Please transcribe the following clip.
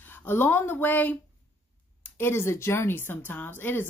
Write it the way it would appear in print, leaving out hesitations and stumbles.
Along the way, it is a journey sometimes. It is